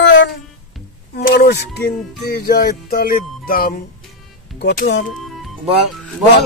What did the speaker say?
মানুষ কিনতে যায় তাহলে দাম কত হবে? বল বল।